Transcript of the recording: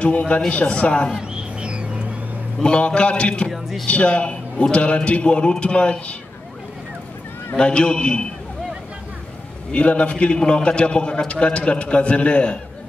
Tuunganisha sana. Kuna wakati tulianzisha utaratibu wa route march na jogging, ila nafikiri kuna wakati hapo katikati tukazembea.